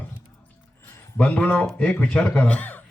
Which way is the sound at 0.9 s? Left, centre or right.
Left.